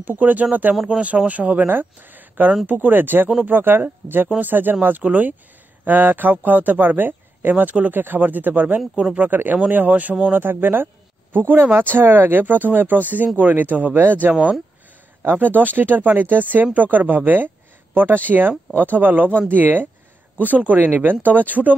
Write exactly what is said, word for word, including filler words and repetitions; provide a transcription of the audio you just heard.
পুকুরের জন্য তেমন কোনো সমস্যা হবে না, কারণ পুকুরে যে কোনো প্রকার যে কোনো সাইজের মাছগুলোই খাপ খাওয়াতে পারবে। এই মাছগুলোকে খাবার দিতে পারবেন, কোনো প্রকার অ্যামোনিয়া হওয়ার সম্ভাবনা থাকবে না। পুকুরে মাছ ছাড়ার আগে প্রথমে প্রসেসিং করে নিতে হবে। যেমন আপনি দশ লিটার পানিতে সেম প্রকারভাবে পটাশিয়াম অথবা লবণ দিয়ে গোসল করিয়ে নেবেন। তবে ছোট